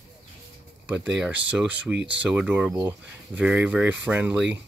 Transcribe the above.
But they are so sweet, so adorable, very, very friendly.